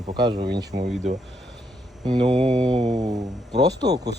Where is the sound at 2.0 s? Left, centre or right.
Centre.